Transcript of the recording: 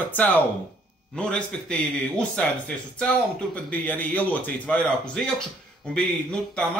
Pa celmu. Nu, respektīvi, uzsēdusies uz celmu, turpat bija arī ielocīts vairāk uz iekšu, un bija, nu, tā.